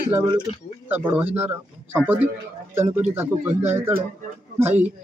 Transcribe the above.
ବେଳକୁ ତା ବଡ଼ ଭାଇନାର ସମ୍ପତ୍ତି। ତେଣୁକରି ତାକୁ କହିଲା ଯେତେବେଳେ ଭାଇ।